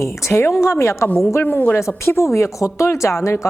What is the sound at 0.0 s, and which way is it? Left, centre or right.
Speech, left.